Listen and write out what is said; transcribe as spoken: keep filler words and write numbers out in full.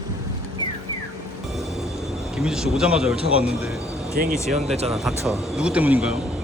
김민주 씨 오자마자 열차가 왔는데 비행기 지연됐잖아. 닥쳐. 누구 때문인가요?